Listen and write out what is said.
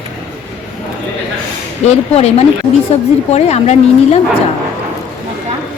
এরপরে মানে পুরি সবজির পরে আমরা নিয়ে নিলাম চা।